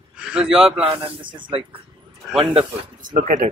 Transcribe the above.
This was your plan and this is like wonderful. Just look at it.